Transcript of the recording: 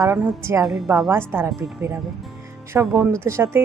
কারণ হচ্ছে আরোহীর বাবা আজ তারাপীঠ বেরাবে, সব বন্ধুদের সাথেই।